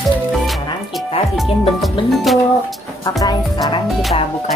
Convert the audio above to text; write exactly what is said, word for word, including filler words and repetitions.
Sekarang kita bikin bentuk-bentuk. Oke, sekarang kita buka.